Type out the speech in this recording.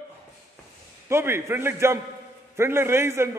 Toby, front leg jump, front leg raise and.